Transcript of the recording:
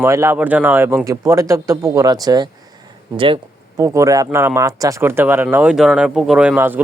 ময়লা আবর্জনা এবং কি পরিত্যক্ত পুকুর আছে, যে পুকুরে আপনারা মাছ চাষ করতে পারেন না, ওই ধরনের পুকুর ওই মাছগুলো।